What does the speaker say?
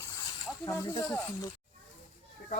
সামনেটা খুব সুন্দর।